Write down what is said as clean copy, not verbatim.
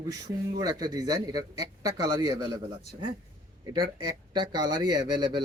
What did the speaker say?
খুবই সুন্দর একটা ডিজাইন। এটার একটা কালারই অ্যাভেলেবেল আছে। হ্যাঁ, এটার একটা কালারই অ্যাভেলেবেল।